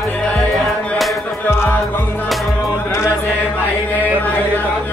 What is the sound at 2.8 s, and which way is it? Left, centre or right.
Chant, left.